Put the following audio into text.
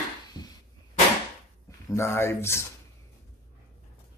Knives.